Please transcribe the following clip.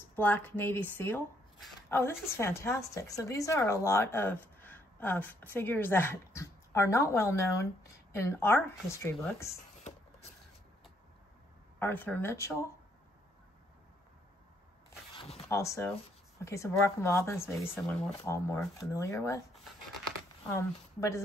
Black Navy SEAL. Oh, this is fantastic. So these are a lot of figures that are not well known in our history books. Arthur Mitchell. Also, okay, so Barack Obama is maybe someone we're all more familiar with. But it's